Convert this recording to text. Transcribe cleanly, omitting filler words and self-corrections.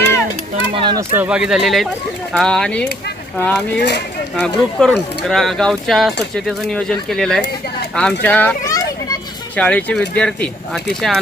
तनमनानं सहभागी झालेले आहेत आणि आम्ही ग्रुप करून गावच्या स्वच्छतेचं नियोजन केलेलं आहे. आमच्या शाळेचे विद्यार्थी अतिशय.